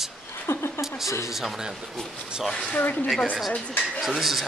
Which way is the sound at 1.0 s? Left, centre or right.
Centre.